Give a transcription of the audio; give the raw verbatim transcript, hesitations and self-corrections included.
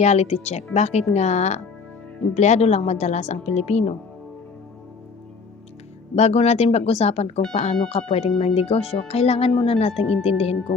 Reality check, bakit nga empleyado lang madalas ang Pilipino? Bago natin pag-usapan kung paano ka pwedeng magnegosyo, kailangan muna nating intindihin kung